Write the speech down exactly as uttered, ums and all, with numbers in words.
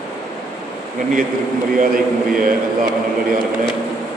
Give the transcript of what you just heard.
கண்ணியத்திற்கும் மரியாதைக்கும் உரிய அல்லாஹ் நல்லடியார்களே.